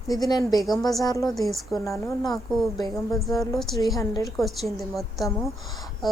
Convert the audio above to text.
ఇది నేను బేగం బజార్లో తీసుకున్నాను. నాకు బేగం బజార్లో 300కి వచ్చింది మొత్తము.